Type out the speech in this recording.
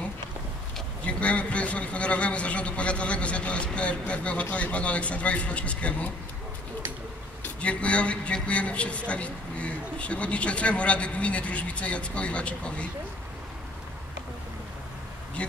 Dziękujemy prezesowi honorowemu Zarządu Powiatowego ZOSPRP w Bełchatowie panu Aleksandrowi Froczkowskiemu. Dziękujemy przewodniczącemu Rady Gminy Drużbice Jackowi Waczykowi.